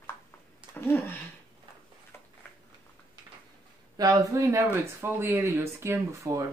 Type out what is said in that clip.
Y'all, if you ain't never exfoliated your skin before,